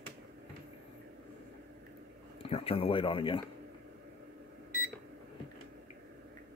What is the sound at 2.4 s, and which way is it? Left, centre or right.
Speech, left.